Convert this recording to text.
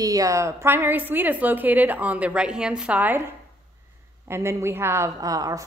The primary suite is located on the right-hand side, and then we have our